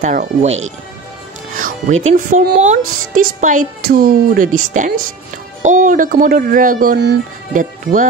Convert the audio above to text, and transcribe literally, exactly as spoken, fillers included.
Way. Within four months, despite to the distance, all the Komodo dragon that were